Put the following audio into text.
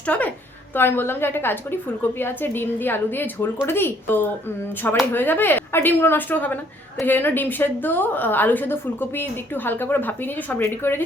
হবে। তো আমি বললাম যে একটা কাজ করি, ফুলকপি আছে, ডিম দিয়ে আলু দিয়ে ঝোল করে দিই, তো সবারই হয়ে যাবে আর ডিমগুলো নষ্টও হবে না। তো সেই জন্য ডিম সেদ্ধ, আলু সেদ্ধ, ফুলকপি একটু হালকা করে ভাপিয়ে নিয়েছি, সব রেডি করে রেখেছি।